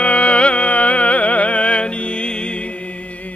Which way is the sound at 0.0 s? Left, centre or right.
Left.